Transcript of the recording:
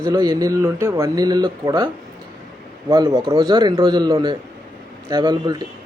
ఎన్ని ఇల్లులు ఉంటే అన్ని ఇల్లులకు కూడా వాళ్ళు ఒక రోజా 2 రోజుల్లోనే అవైలబిలిటీ.